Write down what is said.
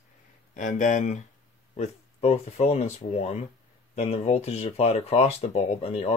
And then with both the filaments warm, then the voltage is applied across the bulb and the